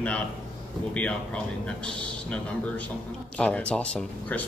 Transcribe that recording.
That will be out probably next November or something. Oh, that's awesome. Chris.